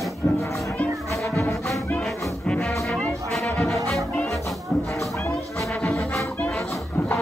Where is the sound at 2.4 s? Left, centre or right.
Centre.